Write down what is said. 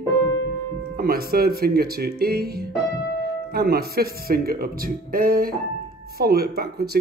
and my third finger to E, and my fifth finger up to A. Follow it backwards.